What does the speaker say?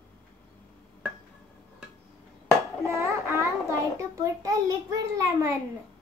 Now I am going to put a liquid lemon.